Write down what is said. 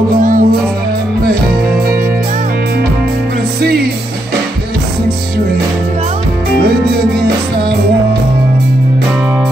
Gone was that man. But I see that six string laid against that wall.